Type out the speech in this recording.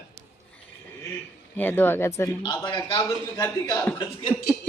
ह्या दोघा जण. आता का कागद खाती का?